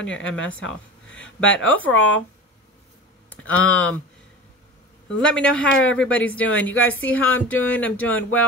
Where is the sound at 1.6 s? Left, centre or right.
Left.